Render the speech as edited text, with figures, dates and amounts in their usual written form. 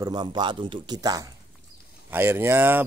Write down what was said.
Bermanfaat untuk kita. Airnya.